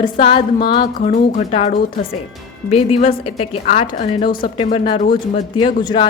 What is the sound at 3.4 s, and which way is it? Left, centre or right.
A woman's voice, left.